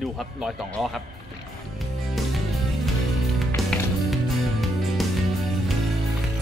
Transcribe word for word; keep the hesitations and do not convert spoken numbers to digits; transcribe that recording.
ดูครับรอยสองล้อครับ